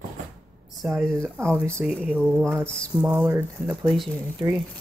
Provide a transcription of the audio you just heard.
Size is obviously a lot smaller than the PlayStation 3.